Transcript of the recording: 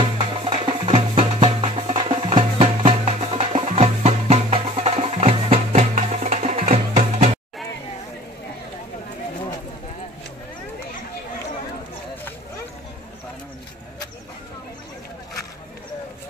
(no speech)